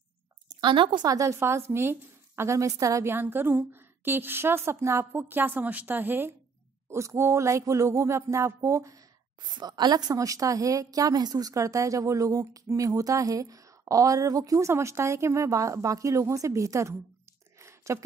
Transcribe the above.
अना को सादा अल्फाज में अगर मैं इस तरह बयान करूं कि एक शख्स अपने आप को क्या समझता है, उसको लाइक वो लोगों में अपने आप को अलग समझता है, क्या महसूस करता है जब वो लोगों में होता है और वो क्यों समझता है कि मैं बाकी लोगों से बेहतर हूँ। जबकि।